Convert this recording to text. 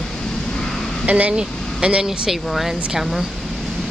And then you see Ryan's camera.